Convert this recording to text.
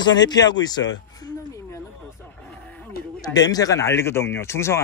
회피하고 있어요. 놈이면은 벌써 이러고 냄새가 난리거든요. 중성.